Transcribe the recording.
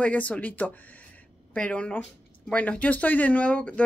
Juegue solito, pero no. Bueno, yo estoy de nuevo.